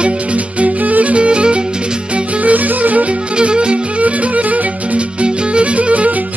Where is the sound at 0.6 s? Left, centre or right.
Right.